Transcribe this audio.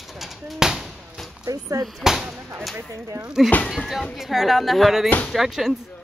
They said tear down the house. Everything down. Don't tear down the house. What are the instructions?